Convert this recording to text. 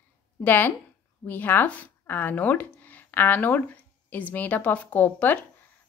Then we have anode. Anode is made up of copper.